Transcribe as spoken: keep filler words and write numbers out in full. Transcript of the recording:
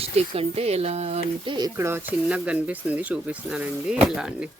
Mistake అంటే ఎలా అంటే ఇక్కడ చిన్నగా కనిపిస్తుంది, చూపిస్తున్నానండి. ఇలా అండి.